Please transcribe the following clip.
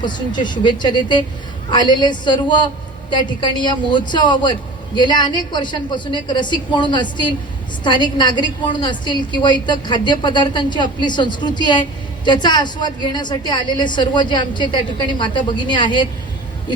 पासूनच्या शुभेच्छा देते. आलेले सर्व त्या ठिकाणी या महोत्सवावर गेल्या अनेक वर्षांपासून एक रसिक म्हणून असतील, स्थानिक नागरिक म्हणून असतील किंवा इथं खाद्यपदार्थांची आपली संस्कृती आहे त्याचा आस्वाद घेण्यासाठी आलेले सर्व जे आमचे त्या ठिकाणी माता भगिनी आहेत.